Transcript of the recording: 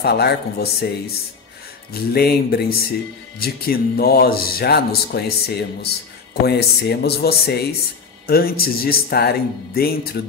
Falar com vocês. Lembrem-se de que nós já nos conhecemos. Conhecemos vocês antes de estarem dentro.